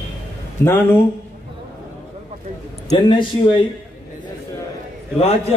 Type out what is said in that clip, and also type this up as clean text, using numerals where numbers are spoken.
ನಾನು NSUI ರಾಜ್ಯ.